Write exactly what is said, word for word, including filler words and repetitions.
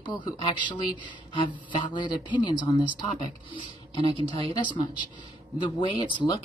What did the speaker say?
Who actually have valid opinions on this topic. And I can tell you this much. The way it's looking